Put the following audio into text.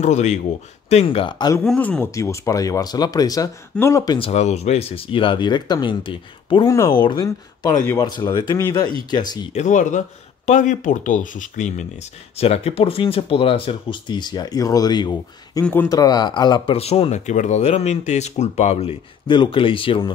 Rodrigo tenga algunos motivos para llevarse la presa, no la pensará dos veces, irá directamente por una orden para llevársela detenida y que así Eduarda pague por todos sus crímenes. ¿Será que por fin se podrá hacer justicia y Rodrigo encontrará a la persona que verdaderamente es culpable de lo que le hicieron a